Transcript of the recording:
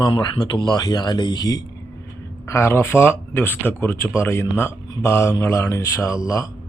ഇമാം റഹ്മത്തുള്ളാഹി അലൈഹി അറഫ ദിവസത്തെക്കുറിച്ച് പറയുന്ന ഭാഗങ്ങളാണ് ഇൻഷാ അല്ലാഹ്.